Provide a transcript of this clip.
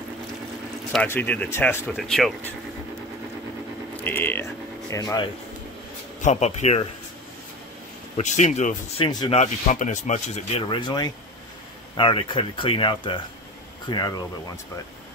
So I actually did the test with it choked. Yeah. And my pump up here, which seems to not be pumping as much as it did originally. I already could clean out a little bit once, but.